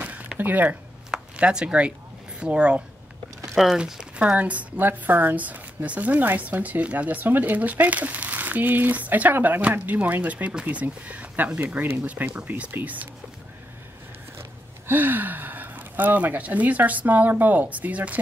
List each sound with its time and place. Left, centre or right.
0.0 s a sound: right
0.4 s speech: right
1.1 s speech: centre
14.9 s speech: right